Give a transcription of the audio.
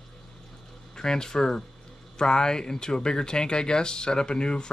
Transfer fry into a bigger tank, I guess. Set up a new